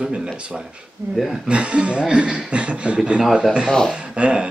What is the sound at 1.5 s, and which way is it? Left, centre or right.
Speech, right.